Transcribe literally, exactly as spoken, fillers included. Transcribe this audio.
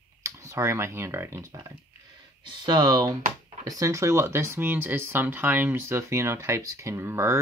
Sorry, my handwriting's bad. So, essentially what this means is sometimes the phenotypes can merge.